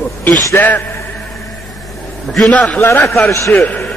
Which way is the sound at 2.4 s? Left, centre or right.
Centre.